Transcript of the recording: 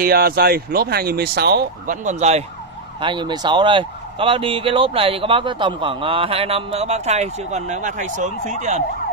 Thì dày, lốp 2016 vẫn còn dày. 2016 đây. Các bác đi cái lốp này thì các bác cứ tầm khoảng 2 năm các bác thay, chứ còn nếu mà thay sớm phí tiền.